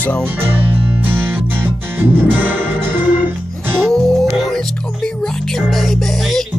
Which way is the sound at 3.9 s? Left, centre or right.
Centre.